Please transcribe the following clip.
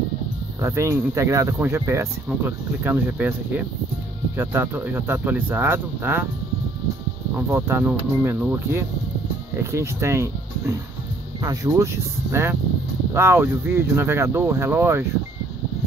Ela vem integrada com o GPS. Vamos clicar no GPS aqui. Já tá atualizado, tá? Vamos voltar no menu aqui. Aqui a gente tem ajustes, né? Áudio, vídeo, navegador, relógio.